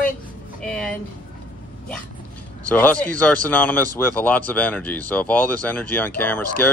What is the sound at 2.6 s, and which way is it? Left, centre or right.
Speech, centre.